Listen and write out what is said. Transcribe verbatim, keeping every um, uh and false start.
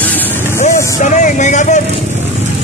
Boss, daning, may ngabot.